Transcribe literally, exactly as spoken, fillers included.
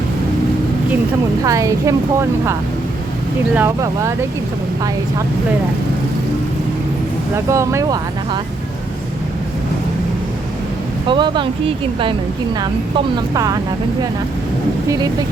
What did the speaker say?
กลิ่นสมุนไพรเข้มข้นค่ะ กินแล้วแบบว่าได้กลิ่นสมุนไพรชัดเลยแหละ แล้วก็ไม่หวานนะคะ เพราะว่าบางที่กินไปเหมือนกินน้ำต้มน้ำตาลนะเพื่อนๆนะ ที่ลิศไป